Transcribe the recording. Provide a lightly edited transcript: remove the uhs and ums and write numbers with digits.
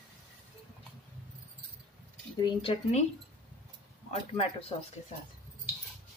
Green चटनी और tomato sauce के साथ।